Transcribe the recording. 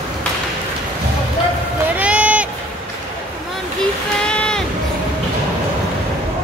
Get it! Come on, defense!